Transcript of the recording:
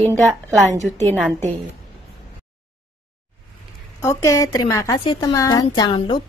Tindak lanjuti nanti. Oke, terima kasih teman. Dan jangan lupa.